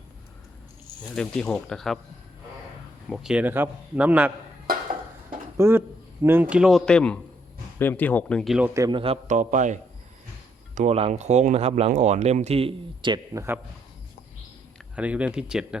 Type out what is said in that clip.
เล่มที่ 6 นะครับ โอเคนะครับ น้ำหนัก ปื๊ด1กิโลเต็ม เล่มที่ 6 1กิโลเต็มนะครับ ต่อไป ตัวหลังโค้งนะครับ หลังอ่อนเล่มที่ 7 นะครับ อันนี้คือเล่มที่ 7นะ